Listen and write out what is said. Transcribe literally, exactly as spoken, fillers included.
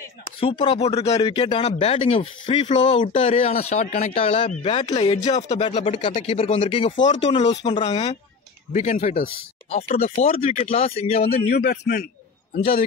சூப்பராக போட்டிருக்காரு விக்கெட். ஆனால் பேட்டிங் ஃப்ரீ ஃப்ளோவாக விட்டாரு. ஆனால் ஷாட் கனெக்ட் ஆகலை. Battle edge of the battle பட்டு கரெக்டாக கீப்பருக்கு வந்திருக்கு. இங்கே ஃபோர்த் ஒன்று லூஸ் பண்ணுறாங்க Beacon Fighters. After the fourth wicket loss இங்கே வந்து நியூ பேட்ஸ்மேன் அஞ்சாவது.